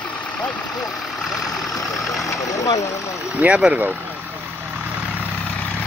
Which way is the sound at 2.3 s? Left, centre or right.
Left.